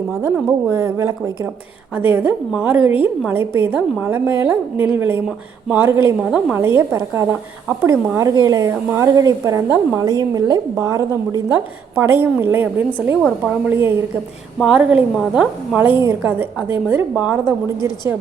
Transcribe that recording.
மாதம் நம்ம விளக்கு வைக்கிறோம். அதே வந்து மார்கழியில் மழை பெய்தால் மலை மேலே நெல் விளையுமா. மார்கழி மாதம் மழையே பிறக்காதான். அப்படி மார்கழி பிறந்தால் மழையும் இல்லை, பாரதம் முடிந்தால் படையும் இல்லை அப்படின்னு சொல்லி ஒரு பழமொழியே இருக்குது. மார்கழி மாதம் மழையும் இருக்காது. அதே மாதிரி பாரதம் முடிஞ்சிருச்சு.